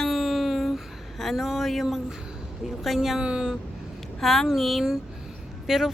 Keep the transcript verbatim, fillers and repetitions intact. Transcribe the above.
Ano, yung, yung kanyang hangin. Pero